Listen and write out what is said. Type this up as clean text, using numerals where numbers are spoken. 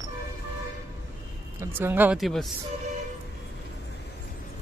That's Gangavathi bus.